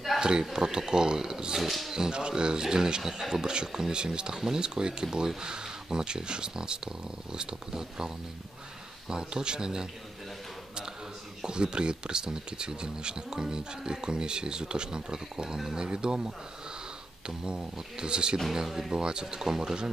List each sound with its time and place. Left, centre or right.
0.2 s speech: right
1.6 s speech: centre
1.9 s speech: centre
11.4 s speech: right
17.5 s speech: right
18.7 s speech: centre
18.9 s speech: centre